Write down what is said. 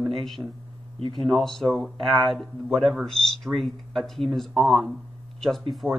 Elimination, you can also add whatever streak a team is on just before.